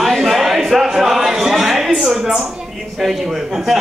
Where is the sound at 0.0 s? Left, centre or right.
Centre.